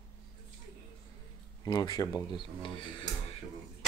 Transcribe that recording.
Ну вообще обалдеть. Обалдеть, да, вообще обалдеть.